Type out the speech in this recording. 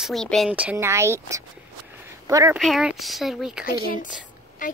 Sleep in tonight, but our parents said we couldn't.